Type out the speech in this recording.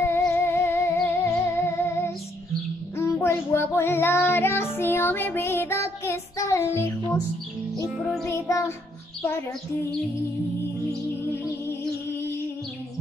Vuelvo a volar hacia mi vida que está lejos y prohibida para ti.